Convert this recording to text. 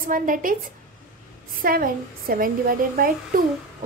1, that is 7. 7 divided by 2.